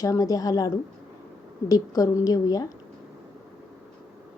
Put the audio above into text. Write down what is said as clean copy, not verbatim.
त्यामध्ये हा लाडू डीप करून घेऊया.